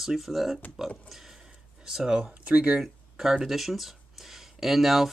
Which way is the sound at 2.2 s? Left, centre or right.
Right.